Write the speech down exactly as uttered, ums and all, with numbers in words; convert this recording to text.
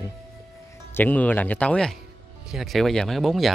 Trận mưa làm cho tối rồi. Chứ thật sự bây giờ mới có bốn giờ.